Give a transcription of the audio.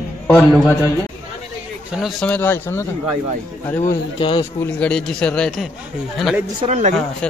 और लोग आ जाइए। सुनो तो समेत भाई, सुनो तो भाई। अरे वो क्या है, स्कूल के गणेश जी सर रहे थे, है ना? गणेश जी सरन लगे। हाँ सर।